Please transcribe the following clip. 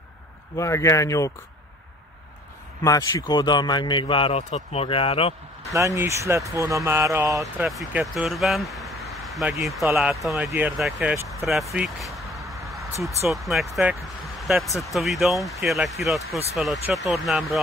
Vágányok, másik oldal meg még várathat magára. Ennyi is lett volna már a Traffic-etőrben. Megint találtam egy érdekes Traffic cuccot nektek. Tetszett a videóm, kérlek, iratkozz fel a csatornámra.